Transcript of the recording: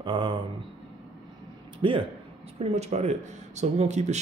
But yeah, that's pretty much about it. So we're gonna keep it